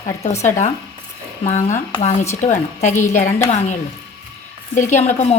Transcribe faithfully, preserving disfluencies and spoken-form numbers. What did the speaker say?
അടുത്ത ദിവസം ഇടാം. മാങ്ങ വാങ്ങിച്ചിട്ട് വേണം, തികയില്ല, രണ്ട് മാങ്ങയുള്ളൂ. ഇതിലേക്ക് നമ്മളിപ്പോൾ.